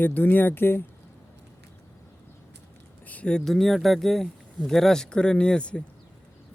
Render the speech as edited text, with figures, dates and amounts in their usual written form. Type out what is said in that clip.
সে দুনিয়াটাকে গ্রাস করে নিয়েছে।